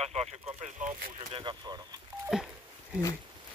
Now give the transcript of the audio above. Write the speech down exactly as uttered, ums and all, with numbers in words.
Je suis complètement au bout, je viens vers toi alors.